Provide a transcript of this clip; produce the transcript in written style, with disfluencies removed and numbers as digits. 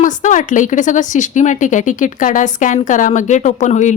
मस्त वाटलं. इकडे सगळं सिस्टमॅटिक आहे. तिकीट काढा, स्कॅन करा, मग गेट ओपन होईल.